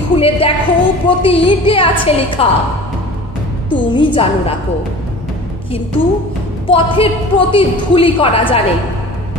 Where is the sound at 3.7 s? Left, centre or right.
Centre.